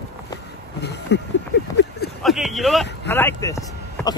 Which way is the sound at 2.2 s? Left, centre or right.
Centre.